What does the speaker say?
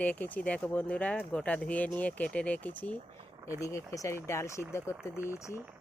রেখেছি দেখো বন্ধুরা, গোটা ধুয়ে নিয়ে কেটে রেখেছি। এদিকে খেসারির ডাল সিদ্ধ করতে দিয়েছি।